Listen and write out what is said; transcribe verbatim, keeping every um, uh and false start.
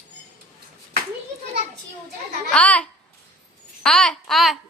আয় আয় আয়।